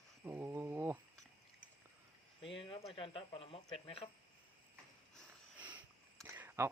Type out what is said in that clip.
โอ้ เป็นไงครับอาจารย์ตะปานามะเผ็ดไหมครับ เอา